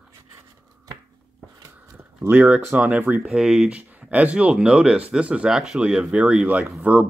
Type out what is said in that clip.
Lyrics on every page. As you'll notice, this is actually a very like